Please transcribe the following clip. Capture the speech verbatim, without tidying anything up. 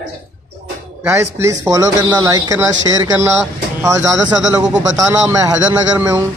Guys please follow करना, like करना, share करना और ज़्यादा से ज़्यादा लोगों को बताना मैं हैदर नगर में हूँ।